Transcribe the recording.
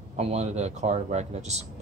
I wanted a car where I could just